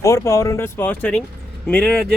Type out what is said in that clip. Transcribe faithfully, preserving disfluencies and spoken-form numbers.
Four power windows, power steering, mirror.